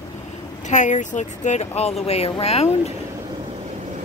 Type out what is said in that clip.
Tires look good all the way around.